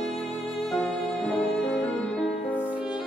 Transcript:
(no speech)